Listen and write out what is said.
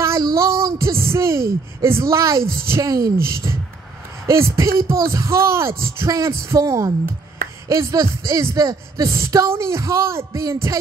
I long to see is lives changed, is people's hearts transformed, is the stony heart being taken.